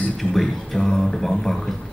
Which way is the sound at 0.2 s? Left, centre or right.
Centre.